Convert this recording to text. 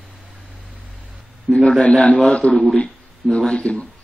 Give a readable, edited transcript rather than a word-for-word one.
നിങ്ങളുടെ എല്ലാ അനുവാദത്തോടു കൂടി നിർവഹിക്കുന്നു.